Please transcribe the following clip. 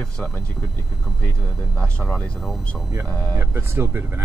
So that meant you could compete in the national rallies at home. So yeah, but still a bit of an